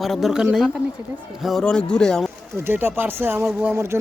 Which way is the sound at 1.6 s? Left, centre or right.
Centre.